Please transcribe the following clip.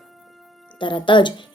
તરત જ.